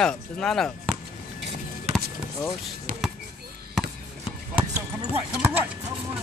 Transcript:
Up. It's not up. Oh, shit. By yourself, coming right, coming right.